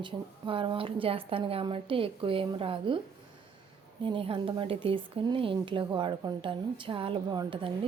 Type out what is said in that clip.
వారం వారం చేస్తాను కాబట్టి ఎక్కువ ఏం రాదు. నేను అంతమటి తీసుకుని ఇంట్లోకి వాడుకుంటాను. చాలా బాగుంటుందండి.